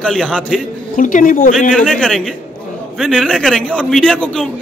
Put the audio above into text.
कल यहाँ थे, खुल के नहीं बोल रहे। वे निर्णय करेंगे, वे निर्णय करेंगे। और मीडिया को क्यों?